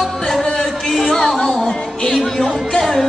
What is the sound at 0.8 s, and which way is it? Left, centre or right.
Music, centre.